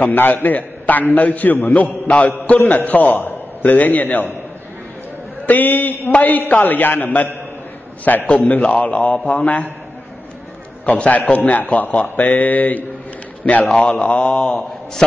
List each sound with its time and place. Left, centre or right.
0.0 s a man's voice: left
1.7 s a man's voice: left
2.6 s a man's voice: left
5.5 s a man's voice: left
8.4 s a man's voice: left
10.9 s a man's voice: left
13.7 s a man's voice: centre